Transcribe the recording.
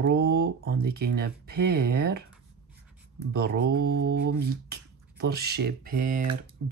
Bro an dikeyne pêr bromîk. Tirşê pêr.